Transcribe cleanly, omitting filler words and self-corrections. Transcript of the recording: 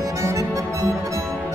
(no speech)